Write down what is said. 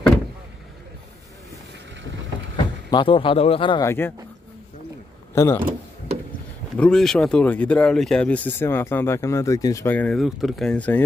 Motor ходовой qanaqa aka? Tiniq. 1.5 motori, gidravlika, ABS sistema, Atlant akkumulyator, ikkinchi поколение reduktor, konditsioner.